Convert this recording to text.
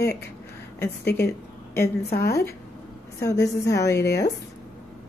And stick it inside. So this is how it is.